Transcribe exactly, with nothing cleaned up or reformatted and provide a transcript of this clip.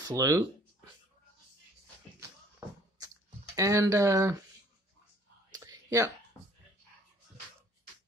Flute. And, uh, yeah.